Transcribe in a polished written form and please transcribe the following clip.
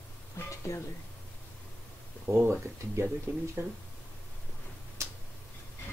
Like together. Oh, like a together gaming channel?